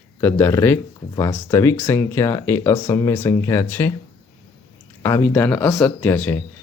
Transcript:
કે દરેક વાસ્તવિક સંખ્યા એ અસમ્ય સંખ્યા છે. આ વિધાન અસત્ય છે.